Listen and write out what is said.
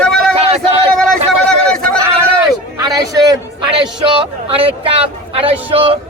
250, 250, 250, 250, 250, 250, 250।